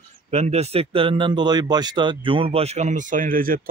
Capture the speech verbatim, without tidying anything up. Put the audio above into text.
Ben desteklerinden dolayı başta Cumhurbaşkanımız Sayın Recep